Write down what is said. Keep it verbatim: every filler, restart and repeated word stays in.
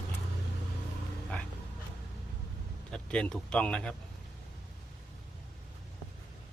ไป ชัดเจนถูกต้องนะครับ